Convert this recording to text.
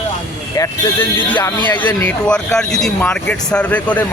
At present যদি আমি as a networker যদি মার্কেট সার্ভে করে।